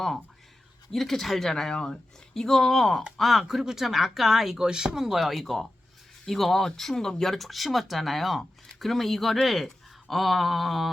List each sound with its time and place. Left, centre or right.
0.9 s a woman's voice: centre
4.5 s speech: centre